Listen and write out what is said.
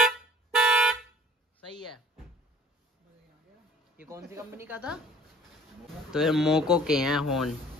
सही है। ये कौन सी कंपनी का था? तो ये मोको के हैं हॉर्न।